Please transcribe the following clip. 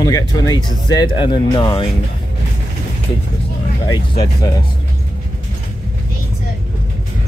I want to get to an A to Z and a 9. Kids 9, but A to Z first. A to.